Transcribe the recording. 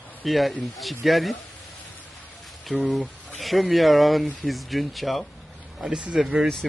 Here in Kigali to show me around his Juncao, and this is a very simple.